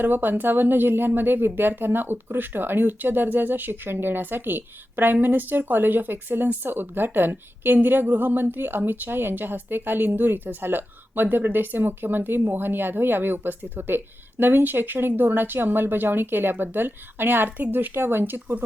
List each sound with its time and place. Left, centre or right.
0.0 s speech: right